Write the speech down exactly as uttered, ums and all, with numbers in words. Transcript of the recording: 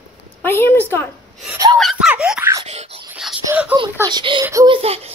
My hammer's gone. Who is that? Ah! Oh my gosh. Oh my gosh. Who is that?